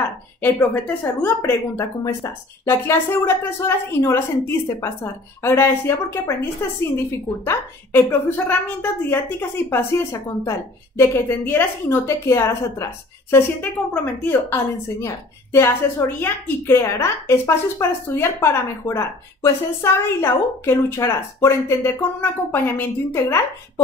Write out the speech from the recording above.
El profe te saluda, pregunta cómo estás. La clase dura 3 horas y no la sentiste pasar. Agradecida porque aprendiste sin dificultad. El profe usa herramientas didácticas y paciencia con tal de que entendieras y no te quedaras atrás. Se siente comprometido al enseñar. Te asesoría y creará espacios para estudiar para mejorar. Pues él sabe y la U que lucharás por entender con un acompañamiento integral.